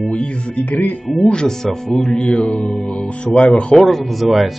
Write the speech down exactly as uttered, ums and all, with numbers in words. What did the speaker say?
Из игры ужасов, или Survivor Horror называется.